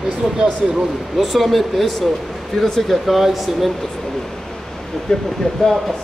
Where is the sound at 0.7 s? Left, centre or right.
Centre.